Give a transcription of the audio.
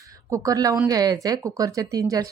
Cooker लावून घ्यायचं आहे. कुकरच्या 3-4.